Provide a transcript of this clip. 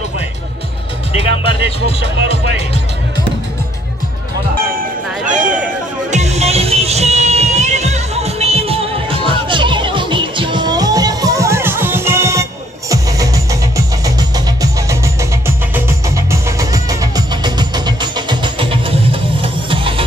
रुपये. दिगंबर देशमुख 100 रुपये. बोला. जंगल में शेर, बागों में मोर, शहरों में चोर।